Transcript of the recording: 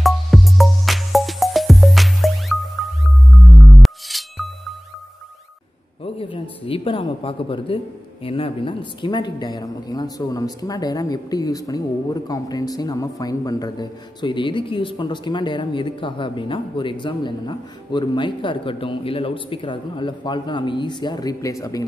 Okay friends, இப்போ நாம் பார்க்க போகிறது என்ன அப்படின்னா ஸ்கிமேட்டிக் டயக்ராம். ஓகேங்களா? ஸோ நம்ம ஸ்கிமேட்டிக் டயக்ராம் எப்படி யூஸ் பண்ணி ஒவ்வொரு காம்பனன்ட்ஸையும் நம்ம ஃபைண்ட் பண்ணுறது. ஸோ இது எதுக்கு யூஸ் பண்ணுறோம், ஸ்கிமேட்டிக் டயக்ராம் எதுக்காக அப்படின்னா, ஒரு எக்ஸாம்பிள் என்னென்னா, ஒரு மைக்காக இருக்கட்டும் இல்லை லவுட் ஸ்பீக்கராக இருக்கட்டும், அதில் ஃபால்ட்னா நம்ம ஈஸியாக ரீப்ளேஸ் அப்படிங்கிற.